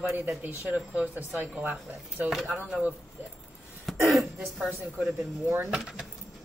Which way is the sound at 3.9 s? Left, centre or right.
Centre.